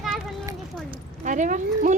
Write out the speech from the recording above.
अरे वा. म्हणून.